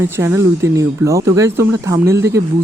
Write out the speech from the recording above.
Channel with a new blog. তো guys, তোমরা thumbnail থেকে।